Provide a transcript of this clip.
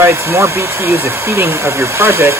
Provides more BTUs of heating of your project.